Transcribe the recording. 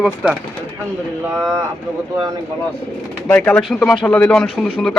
অবস্থা? আলহামদুলিল্লাহ, আপনার তো অনেক ভালো আছে। ভাই, কালেকশন তো মাশাআল্লাহ দিলে অনেক সুন্দর সুন্দর।